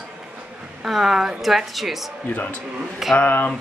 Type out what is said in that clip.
Do I have to choose? You don't. Okay.